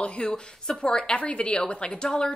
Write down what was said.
Who support every video with like $1,